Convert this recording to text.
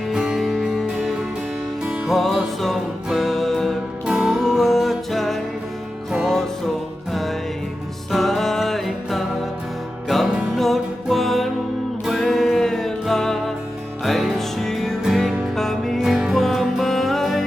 ขอทรงเปิดหัวใจ ขอทรงให้สายตา กำหนดวันเวลา ให้ชีวิตข้ามีความหมาย